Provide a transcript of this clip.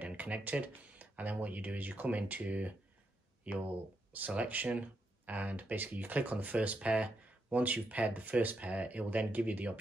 And connected. And then what you do is you come into your selection and basically you click on the first pair. Once you've paired the first pair, it will then give you the option.